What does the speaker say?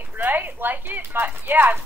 Right? Like it? Yeah.